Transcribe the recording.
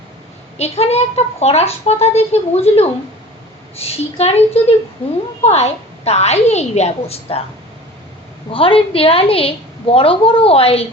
এখানে একটা ফরাস পাতা দেখে বুঝলুম শিকারির যদি ঘুম পায় তাই এই ব্যবস্থা। ঘরের দেয়ালে বড় বড় অয়েল।